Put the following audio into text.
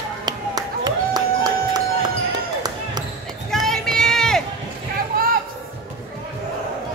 Let's go, Amy! Go Wolves!